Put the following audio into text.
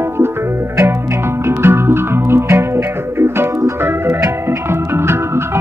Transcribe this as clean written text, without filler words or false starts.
(no speech)